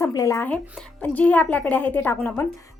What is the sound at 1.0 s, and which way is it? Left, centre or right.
A woman's voice, centre.